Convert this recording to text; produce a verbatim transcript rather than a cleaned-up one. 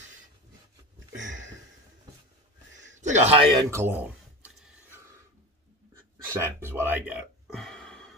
It's like a high-end cologne scent is what I get.